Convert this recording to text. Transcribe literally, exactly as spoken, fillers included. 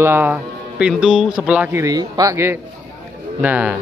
Pintu sebelah kiri, Pak G. Nah.